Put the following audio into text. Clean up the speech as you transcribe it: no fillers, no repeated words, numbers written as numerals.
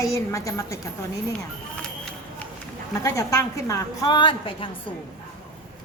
ตีนมันจะมาติดกับตัวนี้นี่ไง มันก็จะตั้งขึ้นมาค่อนไปทางสูง